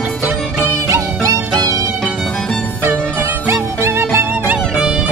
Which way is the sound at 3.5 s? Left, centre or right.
Right.